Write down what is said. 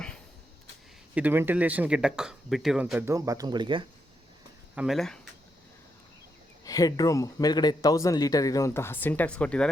ಇದು ವೆಂಟಿಲೇಷನ್ಗೆ ಡಕ್ ಬಿಟ್ಟಿರುವಂಥದ್ದು ಬಾತ್ರೂಮ್ಗಳಿಗೆ. ಆಮೇಲೆ head room ಮೇಲ್ಗಡೆ 1000 ಲೀಟರ್ ಇರುವಂತಹ ಸಿಂಟ್ಯಾಕ್ಸ್ ಕೊಟ್ಟಿದ್ದಾರೆ.